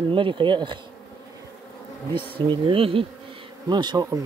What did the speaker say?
الملكة يا أخي، بسم الله ما شاء الله.